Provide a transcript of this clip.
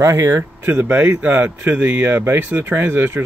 Right here to the base of the transistors.